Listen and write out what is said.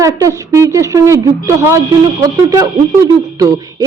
একটা স্পিরিটের সঙ্গে যুক্ত হওয়ার জন্য কতটা উপযুক্ত।